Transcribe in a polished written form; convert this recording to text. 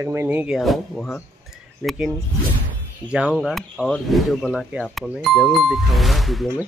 मैं नहीं गया हूँ वहाँ, लेकिन जाऊँगा और वीडियो बना के आपको मैं ज़रूर दिखाऊँगा वीडियो में।